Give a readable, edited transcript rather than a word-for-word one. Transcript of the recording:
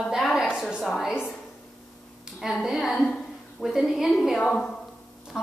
Of that exercise. And then with an inhale,